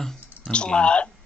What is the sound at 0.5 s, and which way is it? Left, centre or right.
Speech, left.